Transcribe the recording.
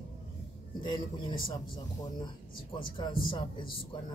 Then kunye nee-sub zakhona zikwazika-sub ezisuka.